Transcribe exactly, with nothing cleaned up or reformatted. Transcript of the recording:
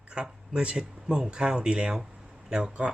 ครับเมื่อเช็ดหม้อหุงข้าวดีแล้ว แล้วก็